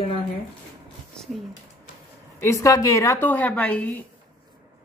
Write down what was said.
लेना है। सही है। इसका घेरा तो है भाई।